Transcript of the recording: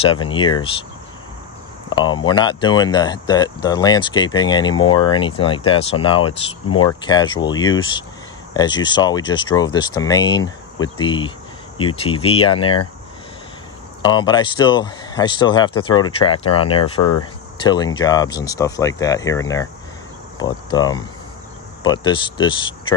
7 years. We're not doing the landscaping anymore or anything like that, so now it's more casual use. As you saw, we just drove this to Maine with the UTV on there. But I still have to throw the tractor on there for tilling jobs and stuff like that here and there. But this